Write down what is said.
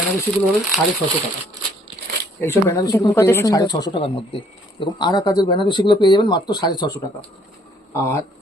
বেনারসিগুলো হবে 650 টাকা। এইসব বেনারসিগুলো পেয়ে যাবেন 650 টাকার মধ্যে। এরকম আড়া কাজের বেনারসিগুলো পেয়ে যাবেন মাত্র 650 টাকা। আর